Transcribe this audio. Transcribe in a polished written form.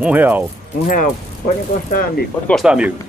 R$1. R$1. Pode encostar, amigo. Pode encostar, amigo.